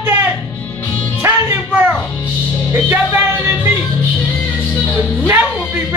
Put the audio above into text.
Day, tell the world, if you're better than me, you'll never be.